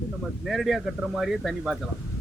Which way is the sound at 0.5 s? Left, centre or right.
Centre.